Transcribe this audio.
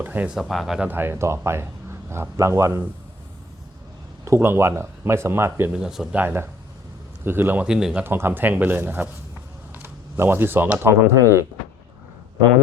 ให้สภากาชาดไทยต่อไปนะครับรางวัล ทุกรางวัลไม่สามารถเปลี่ยนเป็นเงินสดได้นะ คือรางวัลที่1ก็ทองคำแท่งไปเลยนะครับ รางวัลที่2ก็ทองคำแท่งอีก รางวัล